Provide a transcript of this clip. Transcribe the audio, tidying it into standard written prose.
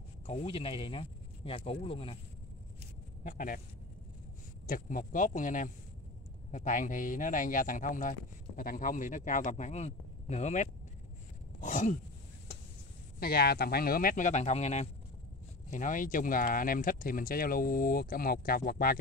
Củ trên đây thì nó ra củ luôn rồi nè, rất là đẹp, chực một cốt luôn nha anh em. Tàn thì nó đang ra tàn thông thôi, tàn thông thì nó cao tầm khoảng nửa mét, nó ra tầm khoảng nửa mét mới có tàn thông nha anh em. Thì nói chung là anh em thích thì mình sẽ giao lưu cả một cặp hoặc ba.